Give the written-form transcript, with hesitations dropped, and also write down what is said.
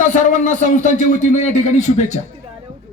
सर्वांना संस्थांच्या वतीनं या ठिकाणी शुभेच्छा.